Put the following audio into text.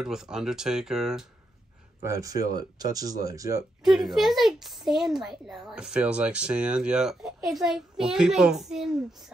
With Undertaker. Go ahead, feel it. Touch his legs. Yep. Dude, it feels like sand right now. It feels like sand, yeah. It's like sand, like sand.